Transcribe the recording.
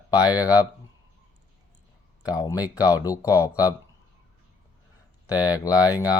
ไปเลยครับ เก่าไม่เก่าดูกรอบครับ แตกลายงา